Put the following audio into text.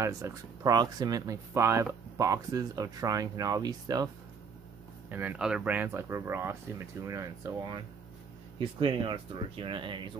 Has approximately 5 boxes of Trying Hanabi stuff, and then other brands like Rivarossi, Matuna, and so on. He's cleaning out a storage unit, and he's